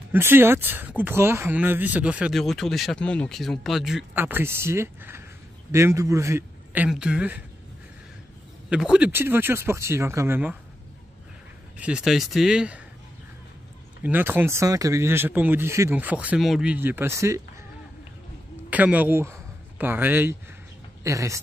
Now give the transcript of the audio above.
Une Fiat Cupra, à mon avis ça doit faire des retours d'échappement, donc ils n'ont pas dû apprécier. BMW M2. Il y a beaucoup de petites voitures sportives hein, quand même. Hein. Fiesta ST. Une A35 avec des échappements modifiés, donc forcément lui il y est passé. Camaro, pareil. RST.